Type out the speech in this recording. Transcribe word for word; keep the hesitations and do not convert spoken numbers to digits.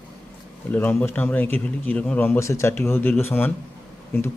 তাহলে রম্বসটা আমরা এঁকে ফেলি কীরকম। রম্বসের চারটি বাহু দৈর্ঘ্য সমান, কিন্তু।